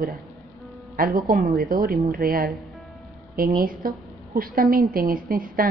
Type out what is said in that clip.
Algo conmovedor y muy real. En esto, justamente en este instante.